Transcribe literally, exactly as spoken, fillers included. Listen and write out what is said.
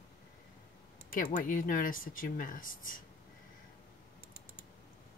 Get what you notice that you missed.